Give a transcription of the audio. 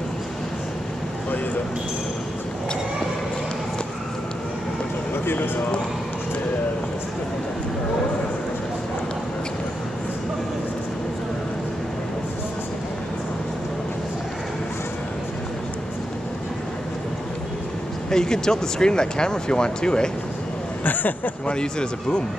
Hey, you can tilt the screen of that camera if you want to, eh? If you want to use it as a boom.